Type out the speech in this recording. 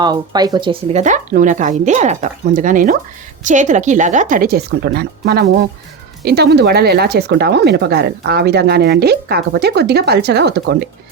పైకి వచ్చేసింది కదా, నూనె కాగింది అని అర్థం. ముందుగా నేను చేతులకి ఇలాగా తడి చేసుకుంటున్నాను. మనము ఇంతకుముందు వడలు ఎలా చేసుకుంటామో మినపగారెలు ఆ విధంగానేనండి, కాకపోతే కొద్దిగా పల్చగా ఒత్తుకోండి.